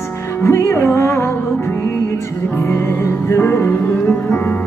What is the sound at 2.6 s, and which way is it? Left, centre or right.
Music, left.